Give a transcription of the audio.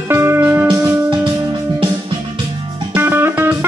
(no speech)